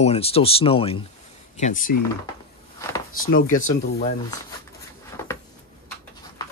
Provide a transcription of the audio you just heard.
When it's still snowing, can't see. Snow gets into the lens.